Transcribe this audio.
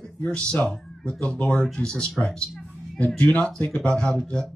Yourself with the Lord Jesus Christ, and do not think about how to